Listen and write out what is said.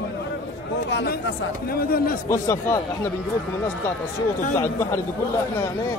هو قال اتصل. إنما دول ناس. بص يا خال، إحنا بنجيب لكم الناس بتاعت أسيوط وبتاعت بحري دي كلها، إحنا يعني إيه.